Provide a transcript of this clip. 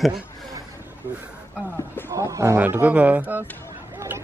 Einmal drüber.